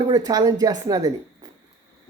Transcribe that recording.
కూడా ఛాలెంజ్ చేస్తున్నదని.